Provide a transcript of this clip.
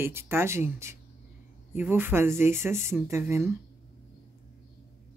Tá, gente? E vou fazer isso assim, tá vendo?